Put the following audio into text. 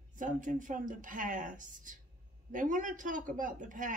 Something from the past. They want to talk about the past.